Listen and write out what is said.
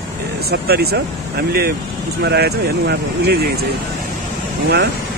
70 छ, हामीले उसमा राखेका छौँ। हेर्नु उहाँको उमेर चाहिँ उहाँ।